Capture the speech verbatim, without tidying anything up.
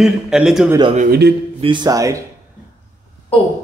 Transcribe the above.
Did a little bit of it. We did this side. Oh.